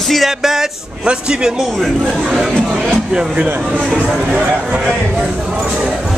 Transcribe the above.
See that badge? Let's keep it moving. You have a good night.